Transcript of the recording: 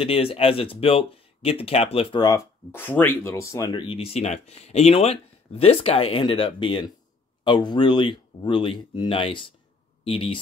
It is as it's built. Get the cap lifter off. Great little slender EDC knife. And you know what? This guy ended up being a really, really nice EDC.